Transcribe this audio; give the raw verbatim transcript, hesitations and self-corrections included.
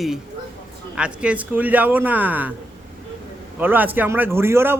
আজকে স্কুল যাব না। বলো, আজকে আমরা ঘুড়ি ওড়াবো।